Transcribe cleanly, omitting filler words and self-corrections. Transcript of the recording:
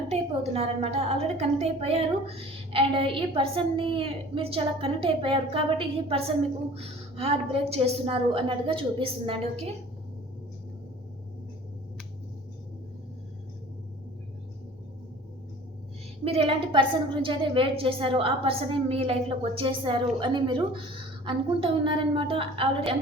అయిపోతున్నారనమాట. Already connect అయిపోయారు. And ఈ పర్సన్ని మీరు చాలా కనెక్ట్ అయిపోయారు కాబట్టి ఈ పర్సన్ మీకు హార్ట్ బ్రేక్ చేస్తున్నారు అన్నట్టుగా చూపిస్తుందండి. ఓకే, మీరు ఎలాంటి పర్సన్ గురించి అయితే వెయిట్ చేశారో ఆ పర్సనే మీ లైఫ్లోకి వచ్చేసారు అని మీరు అనుకుంటూ ఉన్నారనమాట. ఆల్రెడీ.